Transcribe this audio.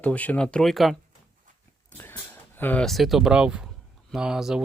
Товщина тройка. Сито брав на заводі.